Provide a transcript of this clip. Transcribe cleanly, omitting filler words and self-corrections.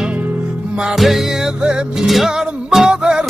Mare de mi alma de.